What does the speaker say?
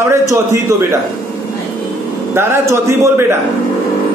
આવડે ચોથી તો બેટા? ધારા, ચોથી બોલ બેટા.